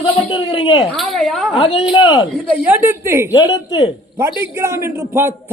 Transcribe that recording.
இருக்கிறீங்க. ஆகையினால் இதை எடுத்து எடுத்து படிக்கலாம் என்று.